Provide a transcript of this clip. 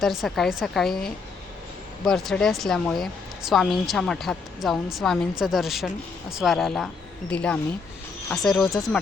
तर सकाळी सकाळी बर्थडे असल्यामुळे स्वामींच्या मठात जाऊन स्वामींचं दर्शन स्वराला दिलं आम्ही. असं रोजच.